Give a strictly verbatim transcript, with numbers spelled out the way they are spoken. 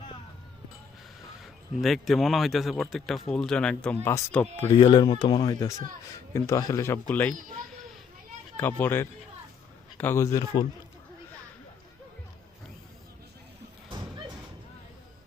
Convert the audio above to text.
দেখতে মনে হইতেছে প্রত্যেকটা ফুল যেন একদম বাস্তব রিয়েলের মতো মনে হইতেছে, কিন্তু আসলে সবগুলাই কাপড়ের কাগজের ফুল।